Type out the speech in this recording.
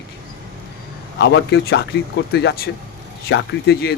আবার কেউ চাকরি করতে যাচ্ছে, চাকরিতে যেয়ে।